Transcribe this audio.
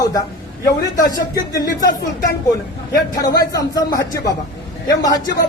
होता. एवढी दहशत की दिल्लीचा सुलतान कोण हे ठरवायचं आमचा महाजी बाबा. हे महाजी बाबा.